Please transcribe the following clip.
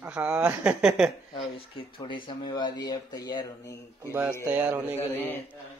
हाँ। अब इसके थोड़े समय बाद ही अब तैयार होने के बस तैयार होने के लिए।